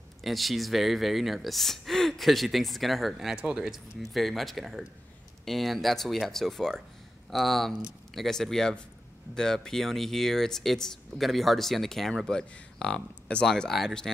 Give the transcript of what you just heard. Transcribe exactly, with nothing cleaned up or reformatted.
And she's very, very nervous because she thinks it's gonna hurt. And I told her it's very much gonna hurt. And that's what we have so far. Um, like I said, we have the peony here. It's, it's gonna be hard to see on the camera, but um, as long as I understand.